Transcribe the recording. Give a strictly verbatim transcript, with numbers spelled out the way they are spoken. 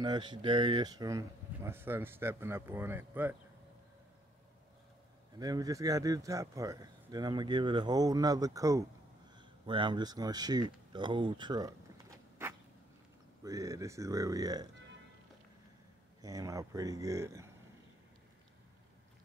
I know she's dirty from my son stepping up on it, but and then we just gotta do the top part. Then I'm gonna give it a whole nother coat where I'm just gonna shoot the whole truck. But yeah, this is where we at. Came out pretty good.